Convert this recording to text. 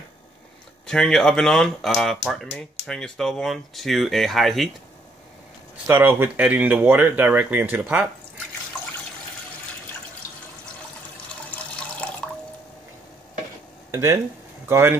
Turn your oven on, pardon me, turn your stove on to a high heat. Start off with adding the water directly into the pot. And then go ahead and